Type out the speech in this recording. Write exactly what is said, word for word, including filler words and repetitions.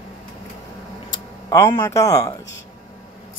Oh my gosh.